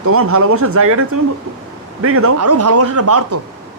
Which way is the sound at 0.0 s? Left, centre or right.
Right.